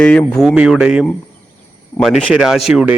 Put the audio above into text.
ഭൂമിയുടെയും മനുഷ്യരാശിയുടെയും.